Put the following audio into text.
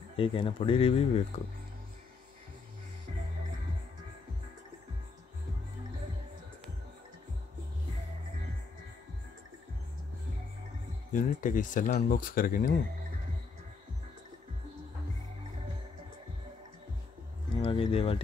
ඒ ගැන පොඩි රිවිව් එකක්. යුනිට් එක ඉස්සෙල්ලා අන්බොක්ස් කරගෙන ඉමු. මේ වගේ දේවල්.